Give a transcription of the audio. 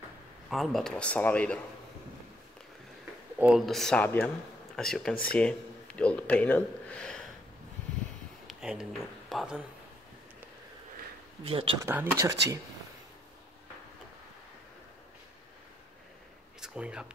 Albatros Sala Vetro. Old Sabian, as you can see, the old panel and the new button. Via Giordani Cerci. It's going up.